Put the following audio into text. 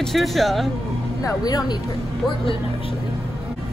Katyusha. No, we don't need her. Or gluten, actually.